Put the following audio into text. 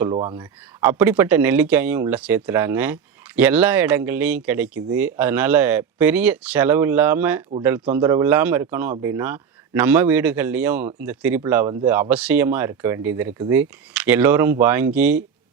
சொல்லுவாங்க. அப்படிப்பட்ட நெல்லிக்காயும் உள்ளே சேர்த்துறாங்க. எல்லா இடங்கள்லையும் கிடைக்குது. அதனால் பெரிய செலவு இல்லாமல் உடல் தொந்தரவு இல்லாமல் இருக்கணும் அப்படின்னா நம்ம வீடுகள்லேயும் இந்த திரிபலா வந்து அவசியமாக இருக்க வேண்டியது இருக்குது. எல்லோரும் வாங்கி.